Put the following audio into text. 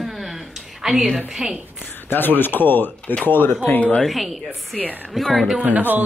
I needed a paint. That's what it's called. They call it a paint, right? Paint. Yep. Yeah. We weren't doing the whole